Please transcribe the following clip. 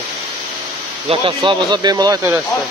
Zakazlar bo'lsa bemalol aytaverasizlar.